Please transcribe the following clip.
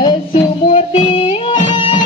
Sumur di.